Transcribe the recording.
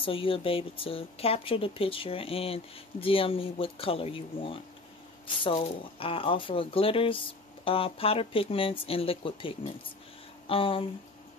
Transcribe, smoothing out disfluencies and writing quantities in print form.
So you'll be able to capture the picture and DM me what color you want. So I offer glitters, powder pigments, and liquid pigments.